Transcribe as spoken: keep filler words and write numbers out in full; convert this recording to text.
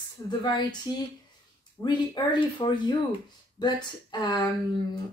The variety really early for you, but um,